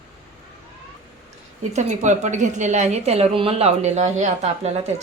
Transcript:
इथं मी पळपट घेतलेला आहे, त्याला रुमाल लावलेला आहे. आता आपल्याला त्याच्या